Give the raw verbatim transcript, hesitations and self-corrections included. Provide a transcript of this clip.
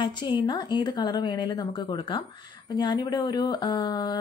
Match ചെയ്യുന്ന ഏത് colour വേണേലും നമുക്ക് കൊടുക്കാം. അപ്പം ഞാനിവിടെ ഒരു